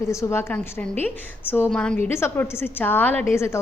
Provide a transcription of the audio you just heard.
శుభాకాంక్షలు అండి. సో మనం వీడియోస్ అప్లోడ్ చేసి చాలా డేస్ అయితే.